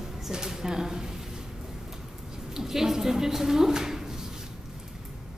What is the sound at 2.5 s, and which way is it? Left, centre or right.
A woman's voice, centre.